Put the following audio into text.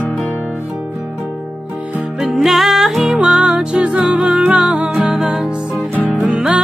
But now he watches over all of us from